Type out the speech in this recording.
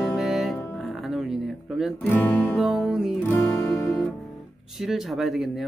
안 어울리네요. 그러면 뜨거운 이름 G를 잡아야 되겠네요.